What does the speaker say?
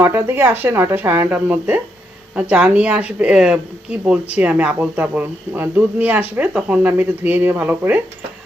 9টার দিকে আসে, 9টা 9:30টার মধ্যে চা নিয়ে আসবে। কি বলছি আমি আবল তাবল, দুধ নিয়ে আসবে, তখন আমি একটু ধুয়ে নিয়ে ভালো করে।